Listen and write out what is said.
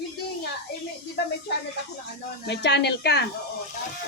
Hindi nga, eh, di ba may channel ako na ano na. May channel ka. Oo, tapos.